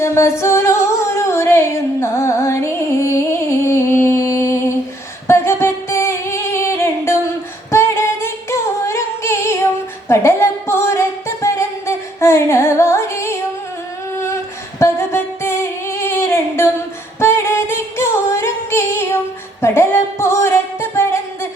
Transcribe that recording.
ശമസുലൂരുരയുന്നാനേ. പകപത്ത് രണ്ടും പടതിക്ക് ഒരുങ്ങിയും പടലപ്പുറത്ത് പരന്ന് അണവാകിയും. പകപത്ത് രണ്ടും പടതിക്ക് ഒരുങ്ങിയും പടലപ്പുറത്ത് പരന്ന്.